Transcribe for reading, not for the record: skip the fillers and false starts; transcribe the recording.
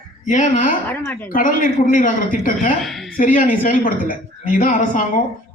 ஏன்னா கடல் நீர் குடிநீர் ஆகிற திட்டத்தை சரியா நீ செயல்படுத்தலை. நீ தான் அரசாங்கம்.